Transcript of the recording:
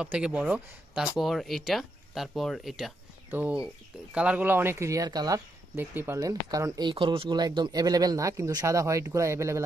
সব থেকে বড়, তারপর এটা, তারপর এটা। তো কালারগুলো অনেক রেয়ার কালার, দেখতেই পারলেন, কারণ এই খরগোশগুলো একদম অ্যাভেলেবেল না, কিন্তু সাদা হোয়াইটগুলো অ্যাভেলেবেল।